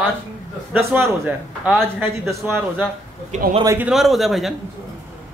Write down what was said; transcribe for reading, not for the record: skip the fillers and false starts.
आज 10वां रोज़ा है, आज है जी 10वां रोज़ा। कि उमर भाई कितना रोज़ा है भाईजान?